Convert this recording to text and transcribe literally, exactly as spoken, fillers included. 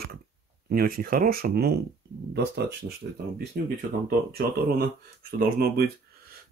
Не очень хорошим, но достаточно, что я там объясню, где что там то, что оторвано, что должно быть.